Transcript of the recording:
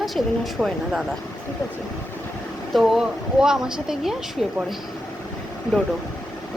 সেদিন আর শোয় না দাদা, ঠিক আছে। তো ও আমার সাথে গিয়ে শুয়ে পড়ে ডোডো।